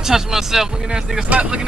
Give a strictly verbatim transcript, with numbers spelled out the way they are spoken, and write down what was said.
Touch myself. Looking at this nigga slap. Looking.